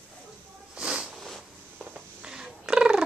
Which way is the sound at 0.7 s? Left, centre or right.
Centre.